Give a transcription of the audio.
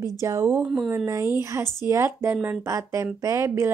Lebih jauh mengenai khasiat dan manfaat tempe, bila